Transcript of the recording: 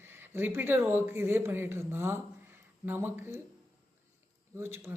Repeated work இதே பண்ணிகிட்டு இருந்தால் நமக்கு யோசிச்சு பாருங்க.